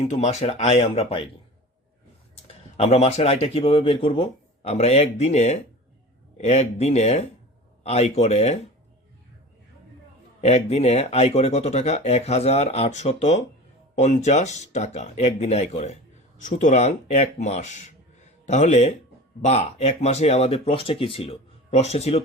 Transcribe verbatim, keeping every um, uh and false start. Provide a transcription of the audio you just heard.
কিন্তু মাসের আয় আমরা পাইনি। আমরা মাসের আয়টা কিভাবে বের করব? আমরা একদিনে একদিনে আয় করে একদিনে আয় করে কত টাকা? এক হাজার আটশত পঞ্চাশ টাকা একদিনে আয় করে। সুতরাং এক মাস, তাহলে বা এক মাসে আমাদের প্রশ্নে কি ছিল? প্রশ্নে ছিল।